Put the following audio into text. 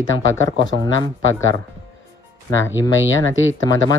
Bintang pagar 06 pagar. Nah, IMEI-nya nanti teman-teman